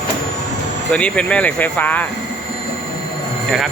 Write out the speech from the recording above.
ตัวนี้เป็นแม่เหล็กไฟฟ้า นะครับ